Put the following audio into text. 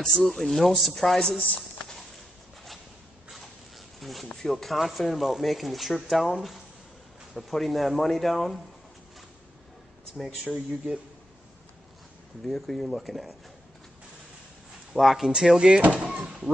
Absolutely no surprises. You can feel confident about making the trip down or putting that money down to make sure you get the vehicle you're looking at. Locking tailgate.